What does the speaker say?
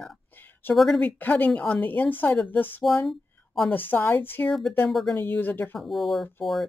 So we're going to be cutting on the inside of this one, on the sides here, but then we're going to use a different ruler for